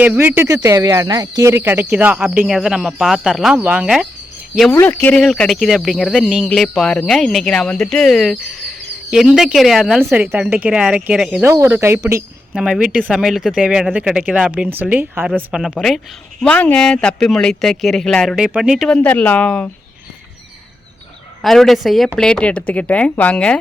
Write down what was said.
வீட்டுக்கு தேவையான கீரை கிடைக்குதா அப்படிங்கிறத நம்ம பார்த்துடலாம். வாங்க, எவ்வளோ கீரைகள் கிடைக்குது அப்படிங்கிறத நீங்களே பாருங்கள். இன்றைக்கி நான் வந்துட்டு எந்த கீரையாக இருந்தாலும் சரி, தண்டுக்கீரை, அரைக்கீரை, ஏதோ ஒரு கைப்பிடி நம்ம வீட்டு சமையலுக்கு தேவையானது கிடைக்குதா அப்படின்னு சொல்லி ஹார்வெஸ்ட் பண்ண போகிறேன். வாங்க, தப்பி முளைத்த கீரைகளை அறுவடை பண்ணிட்டு வந்துடலாம். அறுவடை செய்ய பிளேட் எடுத்துக்கிட்டேன். வாங்க.